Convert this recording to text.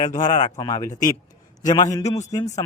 દ્વારા રાખવામાં આવેલ હતી, જેમાં હિન્દુ મુસ્લિમ.